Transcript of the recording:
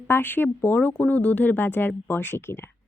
পাশে বড় কোনো দুধের বাজার বসে কিনা।